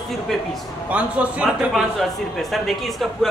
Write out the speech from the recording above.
रुपए पीस, 580 मात्र 580 रुपए। सर देखिए इसका पूरा।